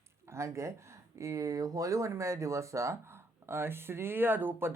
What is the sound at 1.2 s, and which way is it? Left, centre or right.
Speech, right.